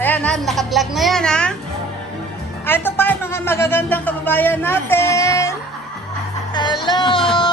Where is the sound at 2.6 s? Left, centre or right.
Centre.